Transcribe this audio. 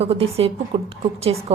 కొద్దిసేపు కుక్ చేసుకోవాలి.